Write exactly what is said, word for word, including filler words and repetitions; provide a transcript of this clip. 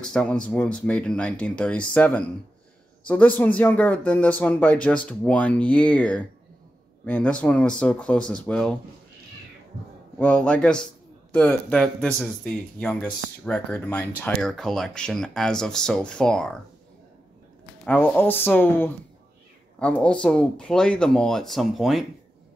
That one was made in nineteen thirty-seven. So this one's younger than this one by just one year. Man, this one was so close as well. Well, I guess the that this is the youngest record in my entire collection as of so far. I will also I will also play them all at some point.